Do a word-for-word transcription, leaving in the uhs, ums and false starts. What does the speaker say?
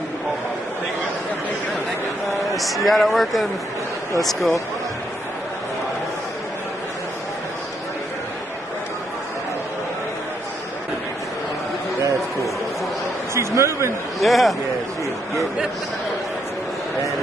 Nice. You got it working. That's cool. That's cool. She's moving. Yeah. Yeah, she is getting it. That